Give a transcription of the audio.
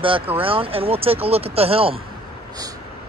Back around and we'll take a look at the helm.